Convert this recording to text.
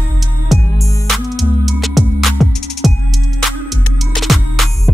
(no speech)